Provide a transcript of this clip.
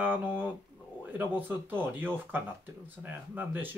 選ぼうとすると利用不可になってるんですね。なんで、